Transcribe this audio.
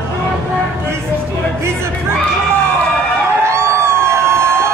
He's a brick wall!